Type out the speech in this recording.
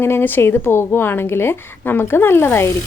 അങ്ങനെ അങ്ങ് ചെയ്ത് പോകുവാണെങ്കിൽ നമുക്ക് നല്ലതായിരിക്കും.